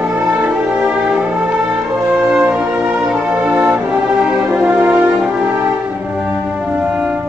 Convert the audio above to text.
(no speech)